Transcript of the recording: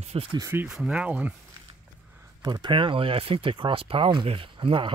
50 feet from that one, but apparently I think they cross-pollinated. I'm not